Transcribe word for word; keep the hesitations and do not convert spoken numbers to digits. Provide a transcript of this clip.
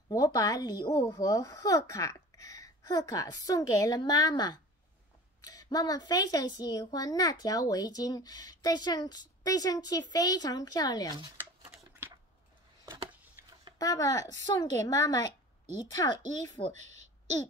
我把礼物和贺卡贺卡送给了妈妈。妈妈非常喜欢那条围巾，戴上去戴上去非常漂亮。爸爸送给妈妈一套衣服，一。